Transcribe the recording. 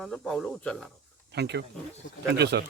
पावलं उचलणार आहोत. Thank you, thank you sir.